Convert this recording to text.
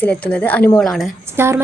എത്തുന്നത് അനുമോളാണ്. സ്റ്റാർ.